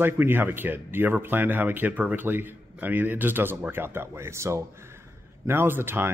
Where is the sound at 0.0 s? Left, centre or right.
Right.